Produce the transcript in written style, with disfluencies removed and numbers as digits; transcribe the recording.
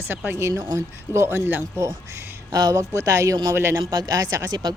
Sa Panginoon, go on lang po. Wag po tayong mawala ng pag-asa kasi pag